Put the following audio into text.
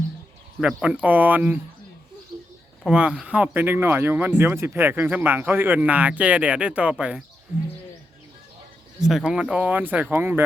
แบบอ่อนๆ เพราะว่าเฮาเป็นเด็กน้อยอยู่มันเดี๋ยวมันสิแพ้เครื่องสำอางเขาสิเอิ้นหน้าแก่แดดได้ต่อไป ใส่ของอ่อนๆใส่ของแบบ